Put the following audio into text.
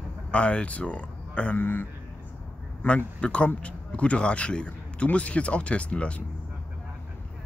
Also, man bekommt gute Ratschläge. Du musst dich jetzt auch testen lassen.